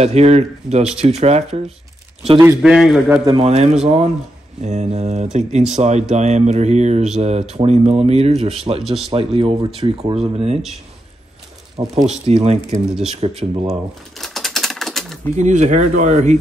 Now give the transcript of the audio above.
That here does two tractors. So these bearings, I got them on Amazon, and I think inside diameter here is 20 millimeters, or just slightly over 3/4 of an inch. I'll post the link in the description below. You can use a hairdryer, heat.